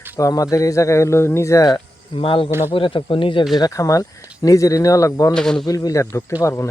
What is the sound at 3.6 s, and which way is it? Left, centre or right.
Speech, left.